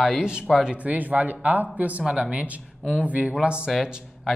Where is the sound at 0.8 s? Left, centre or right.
Right.